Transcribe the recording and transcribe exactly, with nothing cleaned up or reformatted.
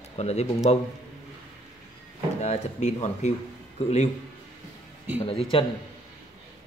Còn ở dưới vùng mông là chật pin hoàn khiêu cự lưu. Còn ở dưới chân.